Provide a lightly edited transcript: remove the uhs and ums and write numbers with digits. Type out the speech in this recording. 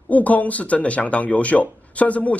悟空是真的相当优秀，算是目